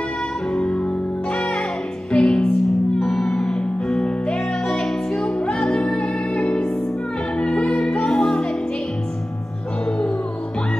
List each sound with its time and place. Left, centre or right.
0.6 s music: centre
2.1 s music: centre